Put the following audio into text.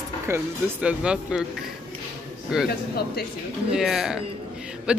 Because this does not look good. Because of how tasty it looks. Yeah. But